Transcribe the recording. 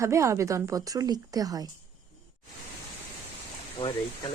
আবেদনপত্র লিখতে হয়।